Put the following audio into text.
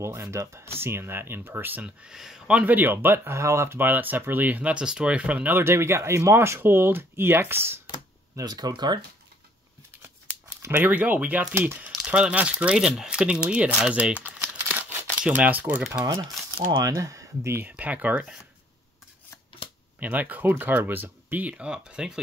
We'll end up seeing that in person on video, but I'll have to buy that separately. And that's a story for another day. We got a Maushold EX. There's a code card. But here we go. We got the Twilight Masquerade, and fittingly, it has a Teal Mask Ogerpon on the pack art. And that code card was beat up. Thankfully,